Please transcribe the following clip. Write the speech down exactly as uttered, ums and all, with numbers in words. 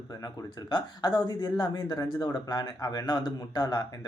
பார்த்தீங்கன்னா குடிச்சிருக்கா. அதாவது இது எல்லாமே இந்த ரஞ்சிதாவோட பிளான். அவ என்ன வந்து முட்டாளா? இந்த